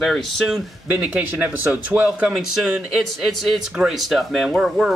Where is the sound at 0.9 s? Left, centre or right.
Centre.